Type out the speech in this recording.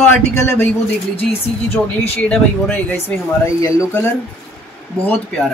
Article है भाई वो देख लीजिए, इसी की जो अगली शेड है भाई वो रहेगा इसमें हमारा येलो कलर, बहुत प्यारा।